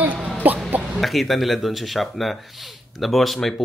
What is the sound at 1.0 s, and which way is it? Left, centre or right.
Speech, centre.